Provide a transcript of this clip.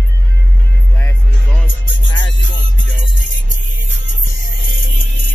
You can blast it as long as high as you want to, yo.